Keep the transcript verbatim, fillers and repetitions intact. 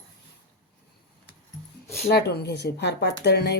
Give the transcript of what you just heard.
लाटून घ्यायचे, फार पातळ नाही.